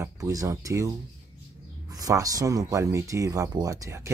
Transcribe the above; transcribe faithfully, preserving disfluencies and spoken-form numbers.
Ap prezante ou fason nou pral mete evaporatè.